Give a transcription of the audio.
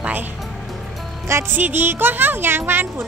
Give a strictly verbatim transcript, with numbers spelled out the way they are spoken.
ไป กัดสิดีก็เฮาย่างวานผุน。